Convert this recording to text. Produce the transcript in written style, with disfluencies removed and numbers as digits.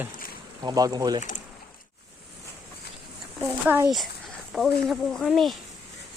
Mga bagong huli. Po guys, pauwi na po kami.